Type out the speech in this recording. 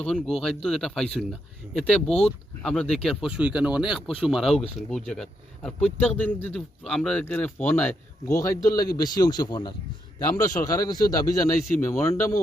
এখন গোখাদ্য যেটা পাইছুন না, এতে বহুত আমরা দেখি আর পশু এখানে অনেক পশু মারাও গেছেন বহুত জায়গাত। আর প্রত্যেক দিন যদি আমরা এখানে ফোন আয়, গোখাদ্যর লাগে বেশি অংশ ফোন আর। আমরা সরকারের কাছে দাবি জানাইছি, মেমোরান্ডামও।